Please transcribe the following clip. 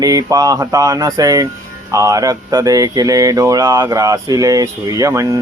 पाहता नसे. आरक्त देखिले डोळा ग्रासिले सूर्यमंडळ.